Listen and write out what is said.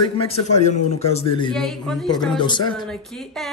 Aí como é que você faria no caso dele aí? E aí, quando a gente tava programa deu certo? Aqui,